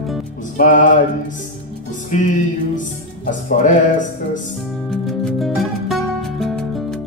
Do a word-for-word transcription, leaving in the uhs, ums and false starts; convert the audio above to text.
Os mares, os rios, as florestas.